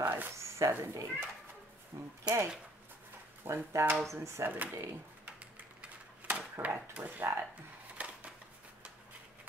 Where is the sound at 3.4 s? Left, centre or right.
Right.